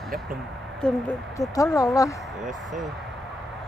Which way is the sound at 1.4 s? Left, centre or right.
Centre.